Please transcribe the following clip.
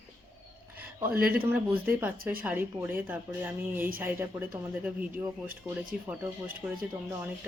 Already তোমরা বুঝতেই পারছো এই শাড়ি পরে, তারপরে আমি এই শাড়িটা পরে তোমাদেরকে ভিডিও পোস্ট করেছি, ফটো পোস্ট করেছি, তোমরা অনেকটা।